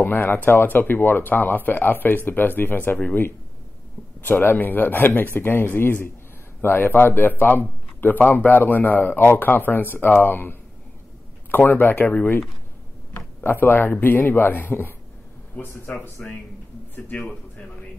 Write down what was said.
Man, I tell people all the time, I face the best defense every week. So that means that makes the games easy. Like if I'm battling a all conference cornerback every week, I feel like I could beat anybody. What's the toughest thing to deal with him? I mean,